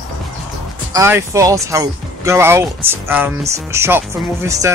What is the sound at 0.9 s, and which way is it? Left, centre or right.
Speech, centre.